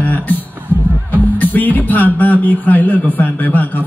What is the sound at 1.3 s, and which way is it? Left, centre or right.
A man's voice, left.